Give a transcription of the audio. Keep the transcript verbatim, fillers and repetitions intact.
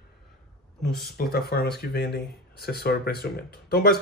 Nas plataformas que vendem acessório para instrumento. Então, basicamente,